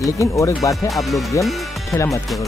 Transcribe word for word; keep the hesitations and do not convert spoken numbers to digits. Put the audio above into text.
लेकिन और एक बात है, आप लोग गेम खेला मत करो।